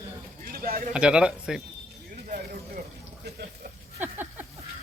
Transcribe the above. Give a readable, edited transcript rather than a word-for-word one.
ആ ചേട്ടാ സെയിം.